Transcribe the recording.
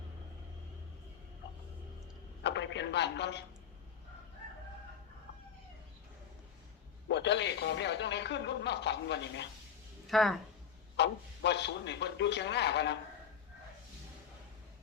เอาไปเปลี่ยนบ้านก่อน บ่จะเลขออกแล้วจังได๋ขึ้นรุ่นมาฝันวันนี้แหม ค่ะ ฝันว่าศูนย์นี่เพิ่นอยู่เชียงนาพะนะ